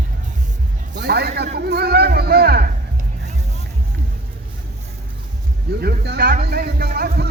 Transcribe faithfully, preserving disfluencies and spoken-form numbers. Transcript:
ไปกระตุ้นแรงมากๆ ยึดจากในจังหวัด